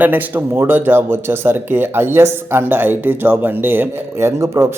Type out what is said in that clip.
Next మూడో job వచ్చేసరికి IS and IT job అండి. యంగ్.